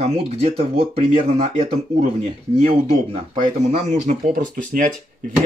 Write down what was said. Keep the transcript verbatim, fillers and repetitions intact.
Хомут где-то вот примерно на этом уровне. Неудобно. Поэтому нам нужно попросту снять